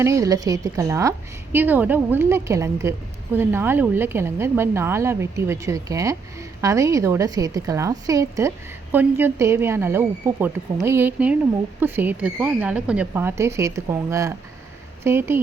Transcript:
இதில் சேர்த்துக்கலாம். இதோட உருளைக்கிழங்கு ஒரு 4 உருளைக்கிழங்கு இது மாதிரி 4ஆக வெட்டி வச்சுருக்கேன். அதையும் இதோட சேர்த்துக்கலாம். சேர்த்து கொஞ்சம் தேவையான அளவு உப்பு போட்டுக்கோங்க. ஏற்கனவே நம்ம உப்பு சேர்த்துருக்கோம், அதனால கொஞ்சம் பார்த்தே சேர்த்துக்கோங்க. சேர்த்து.